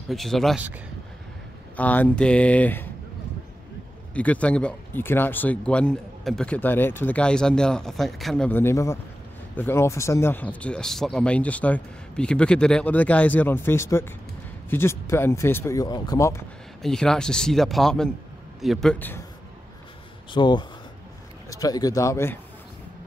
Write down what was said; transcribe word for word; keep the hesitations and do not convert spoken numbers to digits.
Which is a risk. And uh, the good thing about you can actually go in and book it direct with the guys in there. I think, I can't remember the name of it. They've got an office in there. I've just, it slipped my mind just now. But you can book it directly with the guys there on Facebook. If you just put in Facebook, it'll come up, and you can actually see the apartment that you've booked. So it's pretty good that way.